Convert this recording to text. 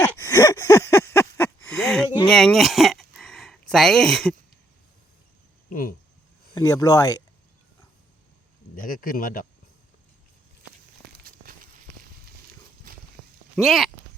แง่แง่ใส่ เรียบร้อย เดี๋ยวก็ขึ้นมาดอก แง่